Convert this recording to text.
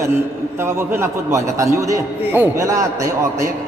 แต่ว่าบ่คือนักฟุตบอลกตัญญูเด้ โอ้ เวลาเตะออกเตะ